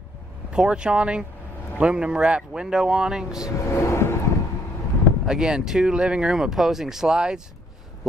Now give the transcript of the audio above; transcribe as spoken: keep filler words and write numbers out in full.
Porch awning, aluminum wrapped window awnings. Again, two living room opposing slides.